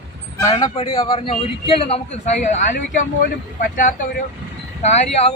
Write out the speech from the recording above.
മരണപ്പെടുക പറഞ്ഞ ഒരിക്കലും നമുക്ക് ആലോചിക്കാൻ പോലും പറ്റാത്ത ഒരു കാര്യമാവും.